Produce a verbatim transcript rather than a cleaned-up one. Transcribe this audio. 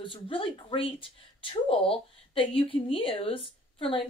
It's a really great tool that you can use for learning.